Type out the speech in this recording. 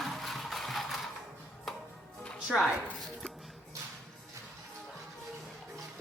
Try.